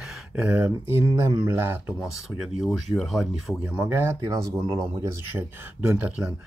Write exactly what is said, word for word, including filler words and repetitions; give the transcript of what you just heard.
Én nem látom azt, hogy a Diósgyőr hagyni fogja magát, én azt gondolom, hogy ez is egy döntetlen.